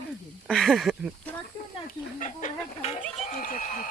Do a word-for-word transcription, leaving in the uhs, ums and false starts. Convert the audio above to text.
Traktörle sürdüğü bu her taraf.